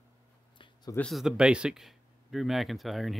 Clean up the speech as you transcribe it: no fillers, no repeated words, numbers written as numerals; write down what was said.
So this is the basic Drew McIntyre, and